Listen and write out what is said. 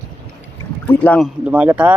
Wait lang, dumagat ha.